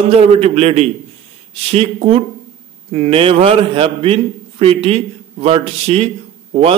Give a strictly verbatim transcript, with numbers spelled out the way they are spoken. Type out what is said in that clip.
Conservative lady. She could never have been pretty, but she was.